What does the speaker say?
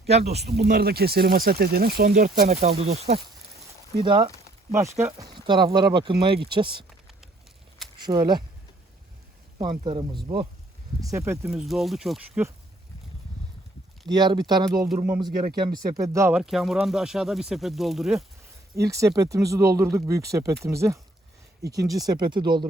Gel dostum, bunları da keselim, hasat edelim. Son 4 tane kaldı dostlar. Bir daha başka taraflara bakınmaya gideceğiz. Şöyle mantarımız bu. Sepetimiz doldu çok şükür. Diğer bir tane doldurmamız gereken bir sepet daha var. Kamuran da aşağıda bir sepet dolduruyor. İlk sepetimizi doldurduk, büyük sepetimizi. İkinci sepeti doldur.